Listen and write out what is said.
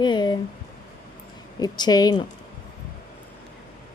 ఈ చైన్.